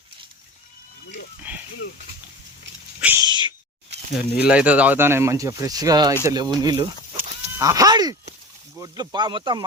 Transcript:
నీళ్ళు అయితే తాగుతానే, మంచిగా ఫ్రెష్గా అయితే లేవు నీళ్ళు. ఆహాడి గొడ్లు మొత్తం.